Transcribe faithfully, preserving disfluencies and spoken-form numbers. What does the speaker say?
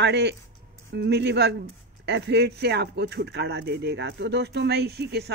Mealybug aphid से आपको छुटकारा दे देगा। तो दोस्तों मैं इसी के साथ।